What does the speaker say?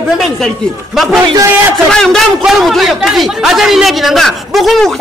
Pembeni salite. Makoyo nga mokolo moto oyo akufi azali leki na nga. Bokomu.